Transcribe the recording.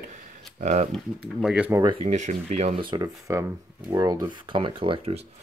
I guess, more recognition beyond the sort of world of comic collectors.